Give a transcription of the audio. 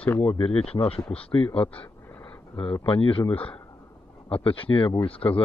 Всего беречь наши кусты от пониженных, а точнее будет сказать,